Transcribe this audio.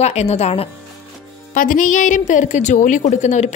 എന്നതാണ്. 15,000 പേർക്ക് ജോലി കൊടുക്കുന്ന ഒരു